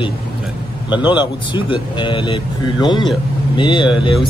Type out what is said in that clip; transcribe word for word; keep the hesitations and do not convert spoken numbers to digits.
Ouais. Maintenant, la route sud, elle est plus longue, mais elle est aussi